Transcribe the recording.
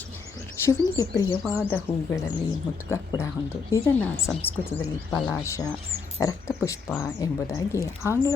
ಶಿವನಿಗೆ ಪ್ರಿಯವಾದ ಹೂಗಳಲ್ಲಿ ಮುತುಕ ಕೂಡ ಒಂದು. ಇದನ್ನು ಸಂಸ್ಕೃತದಲ್ಲಿ ಪಲಾಶ, ರಕ್ತಪುಷ್ಪ ಎಂಬುದಾಗಿ, ಆಂಗ್ಲ.